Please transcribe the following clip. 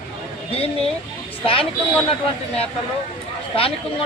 దీన్ని స్థానికంగా ఉన్నటువంటి నేతలు, స్థానికంగా.